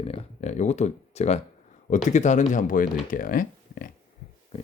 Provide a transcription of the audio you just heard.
내가. 예, 요것도 제가 어떻게 다른지 한번 보여드릴게요. 예. 예.